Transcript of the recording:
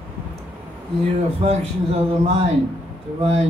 These are the functions of the mind. The mind.